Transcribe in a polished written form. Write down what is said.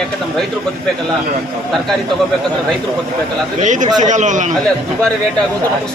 ಯಾಕೆ ನಮ್ಮ ರೈತರು ಬದುಕಬೇಕಲ್ಲ, ತರಕಾರಿ ತಗೋಬೇಕಂದ್ರೆ ರೈತರು ಬದುಕಬೇಕಲ್ಲ. ರೈತರಿಗೆ ಸಿಗಲ್ವಲ್ಲ ಅಣ್ಣ. ಅಲ್ಲೇ ದುಬಾರಿ ರೇಟ್ ಆಗೋದು ನಮಗೆ.